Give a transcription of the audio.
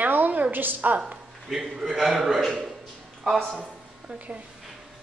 Down or just up? Either direction. Awesome. Okay.